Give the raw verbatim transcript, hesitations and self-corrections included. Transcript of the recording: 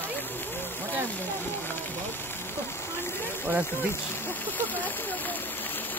Oh, that's the beach.